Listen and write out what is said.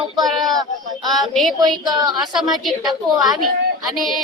ઉપર બે કોઈક અસામાજિક તત્વો આવી અને.